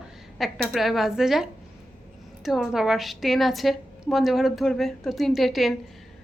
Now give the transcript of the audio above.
একটা প্রায় বাজতে যায়। তো আবার ট্রেন আছে, বন্দে ভারত ধরবে, তো 3টে ট্রেন।